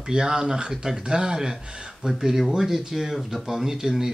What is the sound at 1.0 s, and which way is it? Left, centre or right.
Speech, right.